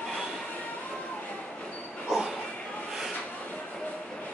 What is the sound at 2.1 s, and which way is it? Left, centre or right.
Dog, centre.